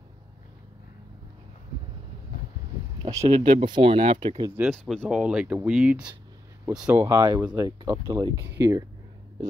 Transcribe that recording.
I should have did before and after, because this was all like the weeds was so high, it was like up to like here. It's